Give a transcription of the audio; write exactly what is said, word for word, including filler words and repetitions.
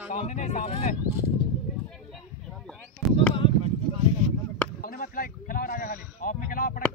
सामने नहीं, सामने नहीं, सामने मत खिला, खिलाओ राजा खाली ऑफ में खिलाओ पटक।